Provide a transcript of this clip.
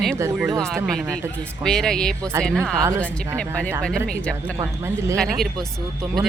ఊళ్ళో ఆపేది, వేరే ఏ బస్సు అయినా ఆగదని చెప్పి నేను పదే పదే మీకు చెప్తున్నాను. కొంతమంది కనిగిరి బస్సు 9.